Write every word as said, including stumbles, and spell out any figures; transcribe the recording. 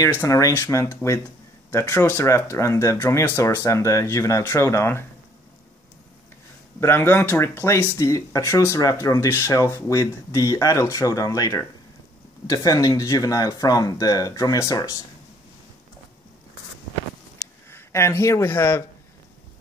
Here's an arrangement with the Atrociraptor and the Dromaeosaurus and the juvenile Troodon. But I'm going to replace the Atrociraptor on this shelf with the adult Troodon later, defending the juvenile from the Dromaeosaurus. And here we have